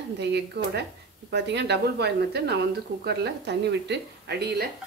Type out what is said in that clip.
இந்த எக்கோட இப்போ பார்த்தீங்கன்னா double boil method. நான் வந்து குக்கரில் தண்ணி விட்டு அடியில்.